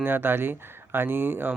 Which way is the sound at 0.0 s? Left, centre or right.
Right.